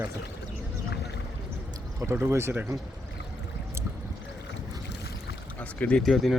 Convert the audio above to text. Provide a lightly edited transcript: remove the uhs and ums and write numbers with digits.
আছে। কতটুকু হয়েছে দেখেন। আজকে দ্বিতীয় দিনের।